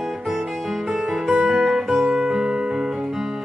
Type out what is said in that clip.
(no speech)